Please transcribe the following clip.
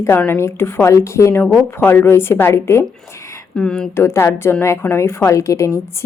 কারণ আমি একটু ফল খেয়ে নেবো, ফল রয়েছে বাড়িতে, তো তার জন্য এখন আমি ফল কেটে নিচ্ছি।